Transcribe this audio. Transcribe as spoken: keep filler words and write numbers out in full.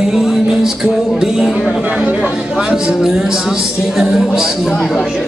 Name is Codeine. She's the nicest thing I've seen.